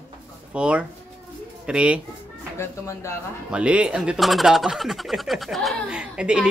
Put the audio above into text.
4, 3. Hanggang tumanda ka? Mali, ang tumanda ka. Hindi.